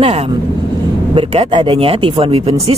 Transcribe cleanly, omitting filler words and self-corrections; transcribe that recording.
Berkat adanya Typhon Weapon.